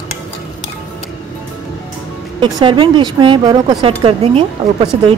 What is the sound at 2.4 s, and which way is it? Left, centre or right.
Speech, centre.